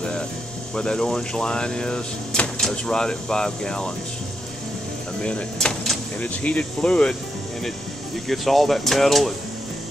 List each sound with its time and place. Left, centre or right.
0.7 s speech: centre
5.2 s speech: centre
6.2 s speech: left
8.3 s speech: centre